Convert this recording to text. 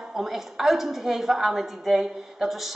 Om echt uiting te geven aan het idee dat we